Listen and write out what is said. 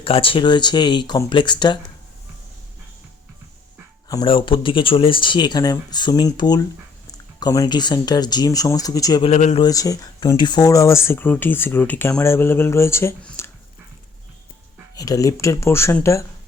কাছে রয়েছে এই কমপ্লেক্সটা। আমরা ওপর দিকে চলে এসেছি। এখানে swimming pool, community centre, gym সমস্ত কিছু অ্যাভেলেবেল রয়েছে। 24 hour security, security camera available রয়েছে। এটা লিফটের পোর্শনটা।